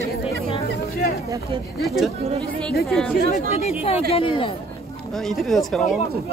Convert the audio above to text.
Lekin tushiribdi deysan kelinglar. Ha, internetga chiqaraman.